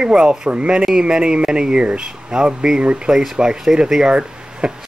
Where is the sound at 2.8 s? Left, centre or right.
Right.